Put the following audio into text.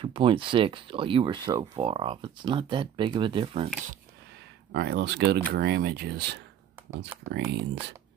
2.6. Oh, you were so far off. It's not that big of a difference. All right, let's go to grammages. That's grains.